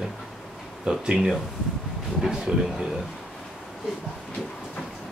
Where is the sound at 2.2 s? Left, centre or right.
Centre.